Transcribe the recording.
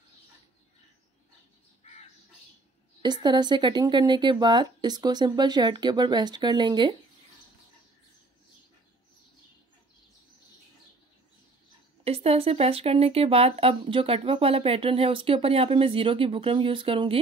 इस तरह से कटिंग करने के बाद इसको सिंपल शर्ट के ऊपर पेस्ट कर लेंगे। इस तरह से पेस्ट करने के बाद अब जो कटवर्क वाला पैटर्न है उसके ऊपर यहाँ पे मैं ज़ीरो की बुकरम यूज़ करूँगी।